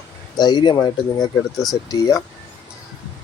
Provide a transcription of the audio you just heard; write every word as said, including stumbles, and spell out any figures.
ധൈര്യമായിട്ട് നിങ്ങൾക്കെടുത്ത് സെറ്റ് ചെയ്യാം.